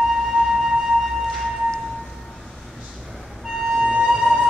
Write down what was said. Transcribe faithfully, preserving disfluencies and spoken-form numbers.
(no speech)